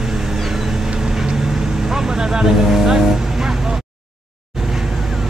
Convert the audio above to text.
From when they've had a good soak.